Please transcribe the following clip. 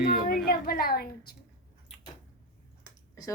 Video બનાવવાની છે.